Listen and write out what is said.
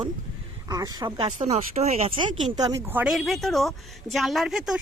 আর সব গাছ তো নষ্ট হয়ে গেছে, কিন্তু আমি ঘরের ভেতরও জানলার ভেতর।